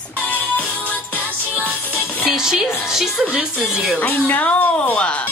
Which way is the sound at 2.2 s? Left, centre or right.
Centre.